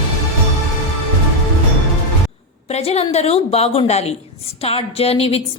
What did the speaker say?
ప్రజలందరూ బాగుండాలి. Start journey with.